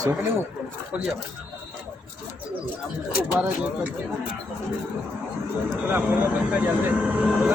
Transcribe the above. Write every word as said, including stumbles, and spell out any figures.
ઉભા રહેજો એક જ.